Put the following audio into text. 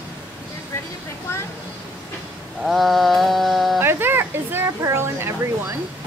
You guys ready to pick one? Is there a pearl in every one?